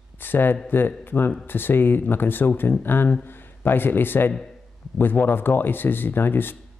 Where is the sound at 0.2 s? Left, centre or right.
Left.